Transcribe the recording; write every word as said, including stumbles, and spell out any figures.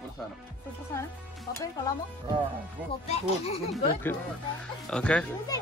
Super സാധനം. പപ്പേ കൊള്ളാമോ? Okay.